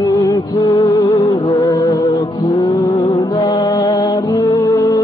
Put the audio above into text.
그렇구나를.